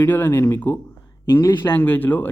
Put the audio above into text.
వీడియోలో నేను మీకు ఇంగ్లీష్ లాంగ్వేజ్లో.